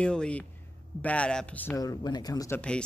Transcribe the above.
Really bad episode when it comes to pacing.